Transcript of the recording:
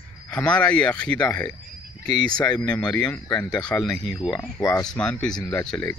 हमारा ये अक़ीदा है कि ईसा इब्न मरियम का इंतकाल नहीं हुआ, वो आसमान पे ज़िंदा चले गए।